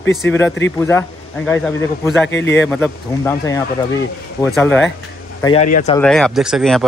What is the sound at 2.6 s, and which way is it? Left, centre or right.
Speech, centre.